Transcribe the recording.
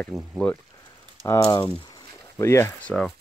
And look. But yeah, so.